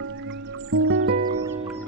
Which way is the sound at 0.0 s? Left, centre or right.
Right.